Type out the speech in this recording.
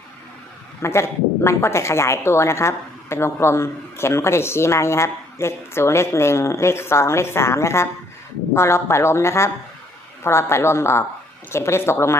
มันก็จะขยายตัวนะครับ เป็นวงกลม เข็มก็จะชี้มาอย่างนี้ครับ เลข0เลข1เลข2เลข3นะครับ พอเราปล่อยลมนะครับ พอเราปล่อยลมออก เข็มก็จะตกลงมา